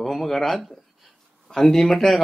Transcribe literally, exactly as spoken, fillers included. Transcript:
කොහොම කරත් අන්තිමට.